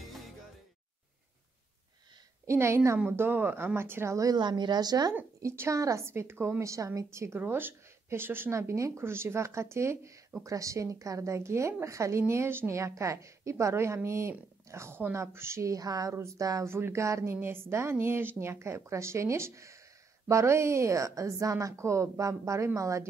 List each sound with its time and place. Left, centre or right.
0.0 s music: centre
2.4 s a woman's voice: right
3.1 s speech: right
4.4 s speech: right
5.4 s a woman's voice: right
16.6 s a woman's voice: right